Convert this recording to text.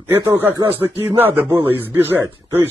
Этого как раз таки и надо было избежать. То есть